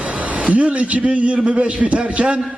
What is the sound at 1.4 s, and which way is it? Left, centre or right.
A man's voice, right.